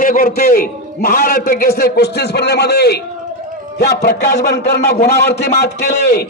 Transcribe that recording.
गोरते महाराष्ट्र केसरी कुस्ती स्पर्धेमध्ये या प्रकाश बनकरना गुणावरती मात केले.